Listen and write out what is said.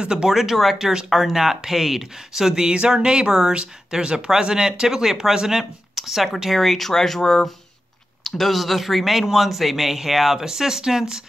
The board of directors are not paid. So these are NABORs. There's a president, typically a president, secretary, treasurer. Those are the three main ones. They may have assistants.